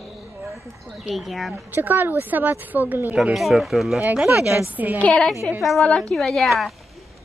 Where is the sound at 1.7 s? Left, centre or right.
Right.